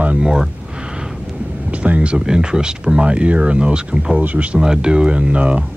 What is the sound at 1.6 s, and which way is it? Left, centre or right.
Speech, right.